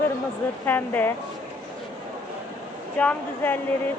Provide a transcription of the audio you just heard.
Kırmızı, pembe. Cam güzelleri.